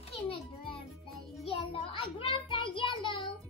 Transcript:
Can I grab the yellow? I grabbed the yellow.